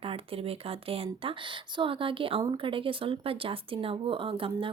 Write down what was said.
ಆಡ್ತಿರ್ಬೇಕಾದ್ರೆ ಅಂತ. ಸೊ ಹಾಗಾಗಿ ಅವನ ಕಡೆಗೆ ಸ್ವಲ್ಪ ಜಾಸ್ತಿ ನಾವು ಗಮನ.